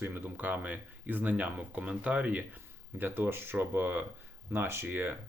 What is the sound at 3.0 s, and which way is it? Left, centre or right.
Speech, right.